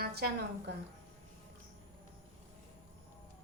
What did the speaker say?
কাঁচা লঙ্কা।